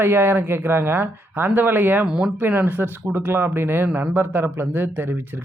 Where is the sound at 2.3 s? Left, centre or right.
Right.